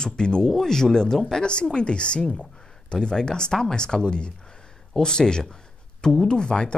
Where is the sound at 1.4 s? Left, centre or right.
Left.